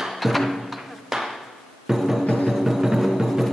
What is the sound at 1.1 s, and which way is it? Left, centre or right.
Hammer, centre.